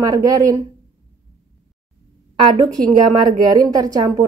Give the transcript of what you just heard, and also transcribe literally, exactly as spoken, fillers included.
margarin. Aduk hingga margarin tercampur.